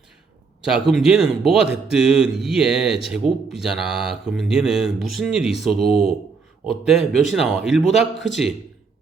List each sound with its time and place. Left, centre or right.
0.6 s speech: centre
5.9 s speech: left
6.7 s speech: centre